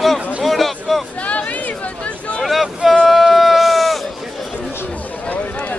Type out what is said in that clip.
Olaf. Ça arrive, 2 secondes. Olaf.